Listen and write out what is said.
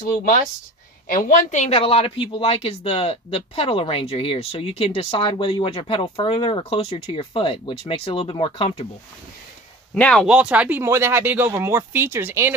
Must. And one thing that a lot of people like is the pedal arranger here. So you can decide whether you want your pedal further or closer to your foot, which makes it a little bit more comfortable. Now, Walter, I'd be more than happy to go over more features and